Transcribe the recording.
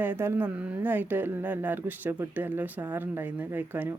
ഏതായാലും നന്നായിട്ട് എല്ലാവർക്കും ഇഷ്ടപ്പെട്ട് നല്ല ഉഷാറുണ്ടായിരുന്നു കഴിക്കാനും.